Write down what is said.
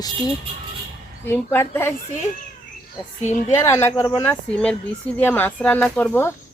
সিম পাড়তে আসছি, সিম দিয়ে রান্না করব না, সিমের বিচি দিয়ে মাছ রান্না করব।